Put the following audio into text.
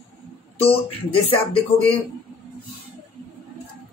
तो जैसे आप देखोगे।